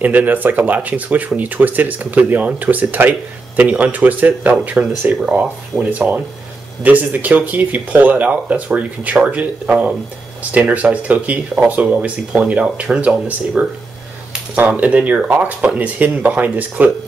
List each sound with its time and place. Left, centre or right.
0.0 s speech: right